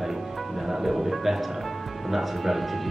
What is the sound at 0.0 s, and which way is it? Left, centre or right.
Music, centre.